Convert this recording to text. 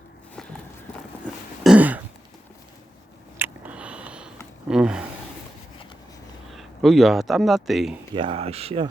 어야, 땀 났대. 야, 씨야.